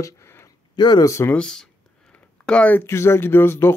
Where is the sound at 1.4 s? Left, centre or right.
Centre.